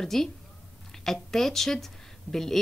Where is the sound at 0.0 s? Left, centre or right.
Centre.